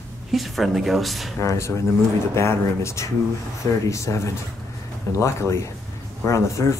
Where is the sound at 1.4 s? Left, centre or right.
Left.